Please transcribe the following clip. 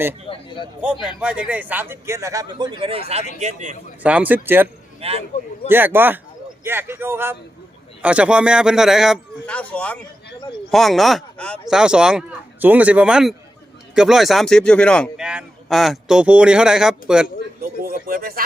ครบนั่นว่าจะได้37แหละครับเป็นคนนี้ก็ได้37นี่ 37 แม่น แยกบ่ แยกคือเก่าครับ เอาเฉพาะแม่เพิ่นเท่าไหร่ครับ 22 ห้องเนาะ ครับ 22สูงก็สิประมาณเกือบ130อยู่พี่น้อง แม่น ตัวผู้นี่เท่าไหร่ครับ เปิด ตัวผู้ก็เปิดไป